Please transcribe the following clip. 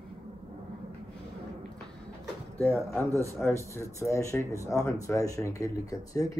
Der anders als der Zweischenkel ist auch ein zweischenkeliger Zirkel.